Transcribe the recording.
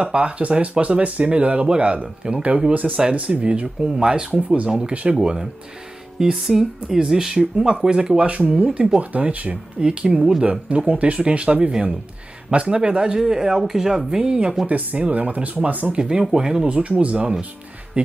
Parte, essa resposta vai ser melhor elaborada. Eu não quero que você saia desse vídeo com mais confusão do que chegou, né? E sim, existe uma coisa que eu acho muito importante e que muda no contexto que a gente está vivendo, mas que na verdade é algo que já vem acontecendo, né? Uma transformação que vem ocorrendo nos últimos anos e